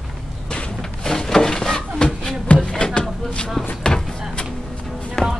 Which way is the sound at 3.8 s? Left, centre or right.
Left.